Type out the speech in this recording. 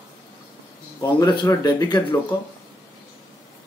କଂଗ୍ରେସର ଡେଡିକେଟ୍ ଲୋକ।